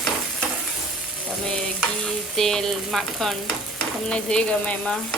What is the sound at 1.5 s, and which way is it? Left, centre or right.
Stir, centre.